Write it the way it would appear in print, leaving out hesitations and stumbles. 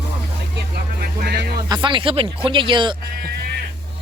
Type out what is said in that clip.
อ่ะฟังนี่คือเป็นคนเยอะๆ